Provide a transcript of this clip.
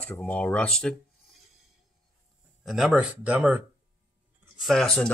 Of them all rusted. And them are fastened.